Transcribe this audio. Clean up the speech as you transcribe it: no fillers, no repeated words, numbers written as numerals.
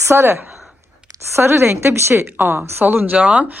Sarı. Sarı renkte bir şey. Aa, salıncağın.